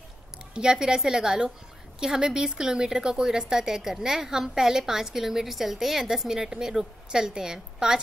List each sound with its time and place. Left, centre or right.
0.6 s a woman's voice: centre